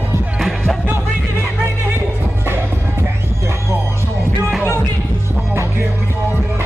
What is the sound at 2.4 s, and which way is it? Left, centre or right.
Music, right.